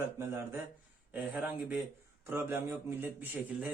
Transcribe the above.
Düzeltmelerde herhangi bir problem yok. Millet bir şekilde.